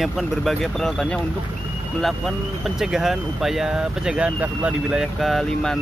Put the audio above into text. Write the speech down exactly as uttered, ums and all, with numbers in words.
Menyiapkan berbagai peralatannya untuk melakukan pencegahan, upaya pencegahan karhutla di wilayah Kalimantan.